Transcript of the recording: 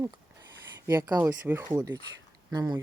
Яка ось виходить на мою.